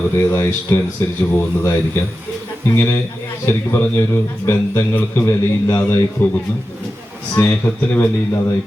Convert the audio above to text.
അവരുടേതായ ഇഷ്ടം അനുസരിച്ച് പോകുന്നതായിരിക്കാം. ഇങ്ങനെ ശരിക്കും പറഞ്ഞൊരു ബന്ധങ്ങൾക്ക് വിലയില്ലാതായി പോകുന്നു, സ്നേഹത്തിന് വിലയില്ലാതായി.